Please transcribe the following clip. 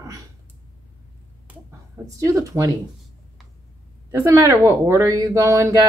Let's do the 20. Doesn't matter what order you go in, guys.